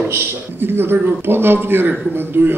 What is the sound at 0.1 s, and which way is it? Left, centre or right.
A man's voice, right.